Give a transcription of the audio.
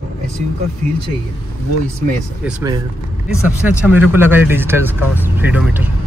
SUV का feel चाहिए वो इसमें है सर। इसमें है। ये सबसे अच्छा मेरे को लगा ये डिजिटल का स्पीडोमीटर।